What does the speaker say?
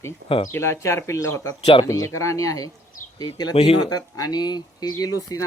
तिला चार पिल्ल होतात. आणि चार पिल्लं. एक राणी आहे ती, तिला मग तीन होतात. आणि ही जी लुसी.